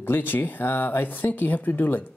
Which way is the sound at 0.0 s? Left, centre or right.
Left.